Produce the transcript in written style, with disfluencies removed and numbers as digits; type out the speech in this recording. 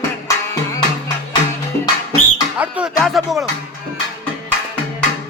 அடுத்தது தேச புகழும்.